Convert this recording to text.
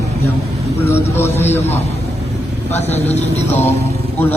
ယမူလသဘောစေယမ ပစဲလူချင်းတိတော် ကိုလ